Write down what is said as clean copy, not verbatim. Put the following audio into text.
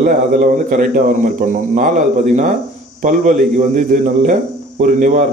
அதெல்லாம் வந்து கரெக்டாக வர மாதிரி பண்ணணும். நாலாவது பார்த்திங்கன்னா பல்வலிக்கு வந்து இது நல்ல ஒரு நிவாரணம்.